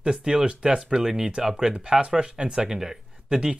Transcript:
The Steelers desperately need to upgrade the pass rush and secondary. The defense.